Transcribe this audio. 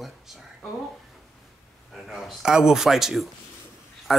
What? Sorry. Oh. I know. I will fight you. I